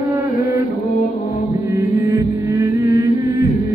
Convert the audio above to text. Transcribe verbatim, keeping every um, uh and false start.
Domini.